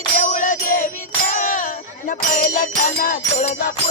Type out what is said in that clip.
देऊळ देवीचं, आणि पहिलं ठाणा तुळजापूर.